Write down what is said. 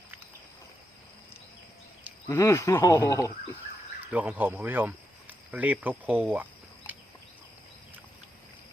โอ้โห ดูของผมคุณผู้ชม รีบทุกภูอ่ะ